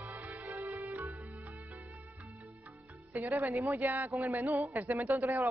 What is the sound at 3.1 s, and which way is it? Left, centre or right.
Music, right.